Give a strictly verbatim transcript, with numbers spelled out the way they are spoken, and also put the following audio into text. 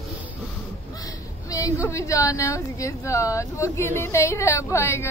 मेरे को भी जाना है उसके साथ, वो अकेले नहीं रह पाएगा।